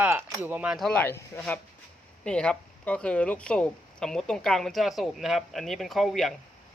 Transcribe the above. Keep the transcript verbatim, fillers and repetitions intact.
อยู่ประมาณเท่าไหร่นะครับ นี่ครับก็คือลูกสูบสมมุติตรงกลางเป็นเสื้อสูบนะครับ อันนี้เป็นข้อเหวี่ยง